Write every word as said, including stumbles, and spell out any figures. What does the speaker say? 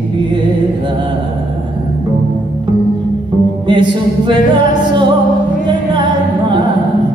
Piedad. Es un pedazo del alma.